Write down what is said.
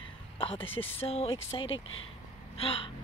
Oh, this is so exciting.